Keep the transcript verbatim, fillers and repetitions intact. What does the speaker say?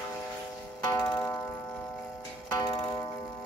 (no speech)